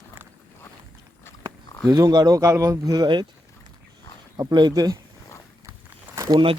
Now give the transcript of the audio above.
हे दोन गाढवं कालपासून फिरत आहेत आपल्या इथे. कोणाची.